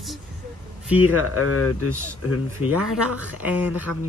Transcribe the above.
Vieren dus hun verjaardag. En daar gaan we nu.